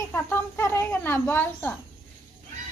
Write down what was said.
खत्म करेगा ना बॉल का।